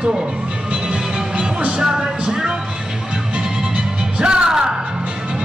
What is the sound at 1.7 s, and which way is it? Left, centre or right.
Speech, centre.